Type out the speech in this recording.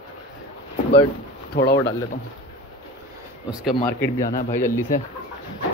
But थोड़ा और डाल लेता हूँ, उसके मार्केट भी जाना है भाई जल्दी से।